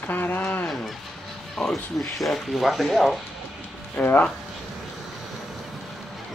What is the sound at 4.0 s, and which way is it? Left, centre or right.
Speech, left.